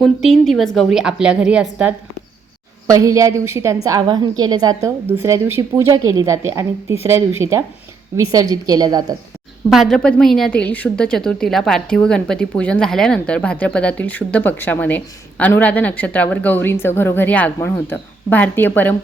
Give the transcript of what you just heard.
एकूण 3 दिवस गौरी आपल्या घरी असतात. पहिल्या दिवशी त्यांचं आवाहन केलं जातं, दुसऱ्या दिवशी पूजा केली जाते आणि तिसऱ्या दिवशी त्या विसर्जित केल्या जातात. भाद्रपद महिन्यातील शुद्ध चतुर्थीला पार्थिव गणपती पूजन झाल्यानंतर भाद्रपदातील शुद्ध पक्षामध्ये अनुराधा नक्षत्रावर गौरींचं घरोघरी आगमन होतं. भारतीय परंपरा.